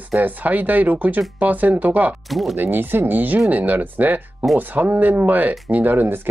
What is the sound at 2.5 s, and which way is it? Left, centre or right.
Speech, right.